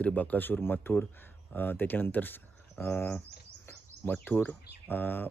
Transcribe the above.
बकासूर, मथुर, त्याच्यानंतर मथुर.